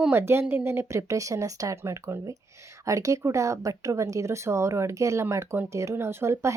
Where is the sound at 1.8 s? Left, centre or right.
Right.